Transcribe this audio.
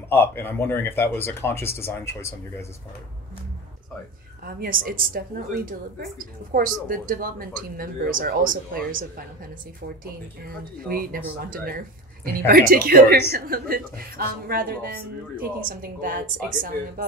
Up, and I'm wondering if that was a conscious design choice on your guys' part. Yes, it's definitely deliberate. Of course, the development team members are also players of Final Fantasy XIV, and we never want to nerf any particular element. Rather than taking something that's excelling above.